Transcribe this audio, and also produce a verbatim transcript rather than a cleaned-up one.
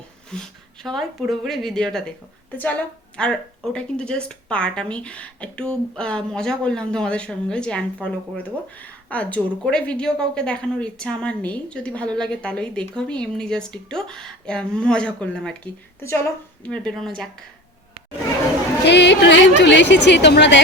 সবাই পুরোপুরি ভিডিওটা দেখো। তো চলো, আর ওটা কিন্তু জাস্ট পার্ট, আমি একটু মজা করলাম তোমাদের সঙ্গে যে আনফলো করে দেবো। আর জোর করে ভিডিও কাউকে দেখানোর ইচ্ছা আমার নেই, যদি ভালো লাগে তাহলেই দেখো, আমি এমনি জাস্ট একটু মজা করলাম আর কি। তো চলো এবার বেরোনো যাক। এই ট্রেন চলে এসেছি, তোমরা।